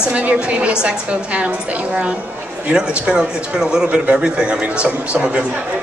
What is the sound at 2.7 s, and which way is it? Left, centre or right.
A man's voice, centre.